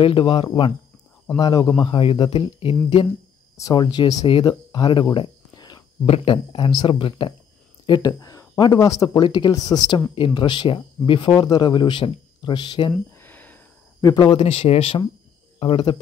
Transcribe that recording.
World War I, ഒന്നാം ലോക മഹായുദ്ധത്തിൽ Indian soldiers ആരുടെ കൂടെ? Britain. Answer Britain. 8. What was the political system in Russia before the revolution? Russian വിപ്ലവത്തിന് ശേഷം അവിടുത്തെ